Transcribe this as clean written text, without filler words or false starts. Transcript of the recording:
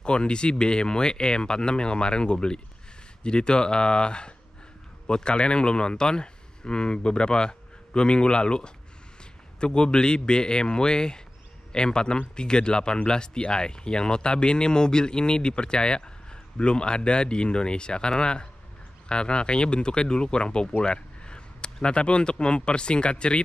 Kondisi BMW E46 yang kemarin gue beli. Jadi itu buat kalian yang belum nonton, beberapa 2 minggu lalu itu gue beli BMW E46 318 Ti yang notabene mobil ini dipercaya belum ada di Indonesia karena kayaknya bentuknya dulu kurang populer. Nah, tapi untuk mempersingkat cerita,